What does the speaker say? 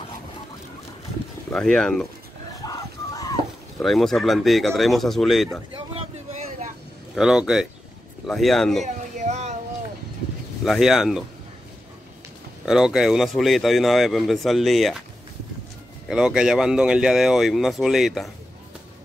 Lajeando. Traímos esa plantica, traímos azulita. ¿Qué es lo que? Lajeando. Lajeando. ¿Qué es lo que? Una azulita de una vez para empezar el día. ¿Qué es lo que llevando en el día de hoy? Una azulita.